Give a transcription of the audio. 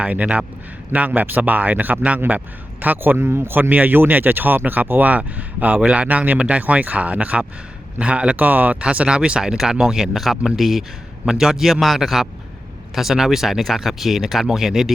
นะครับนั่งแบบสบายนะครับ นั่งแบบถ้าคนมีอายุเนี่ยจะชอบนะครับ เพราะว่า เวลานั่งเนี่ยมันได้ห้อยขานะครับนะฮะแล้วก็ทัศนวิสัยในการมองเห็นนะครับ มันดีมันยอดเยี่ยมมากนะครับ ทัศนวิสัยในการขับขี่ในการมองเห็นได้ดี